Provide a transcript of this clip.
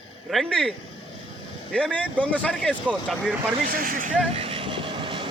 రండి. ఏమి దొంగ సరుకు వేసుకోవచ్చా మీరు పర్మిషన్స్ ఇస్తే?